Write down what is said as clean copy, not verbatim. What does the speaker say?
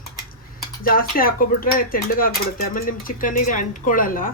ಜಾಸ್ತಿ ಹಾಕೋಬಿಟ್ರೆ ತೆಳ್ಳಗಾಗ್ಬಿಡುತ್ತೆ, ಆಮೇಲೆ ನಿಮ್ಮ ಚಿಕನಿಗೆ ಅಂಟ್ಕೊಳ್ಳಲ್ಲ.